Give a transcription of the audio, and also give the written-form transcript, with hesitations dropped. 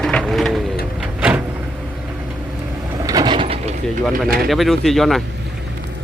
นี่ โอ้เสียยวนไปไหน เดี๋ยวไปดูเสียยวนหน่อย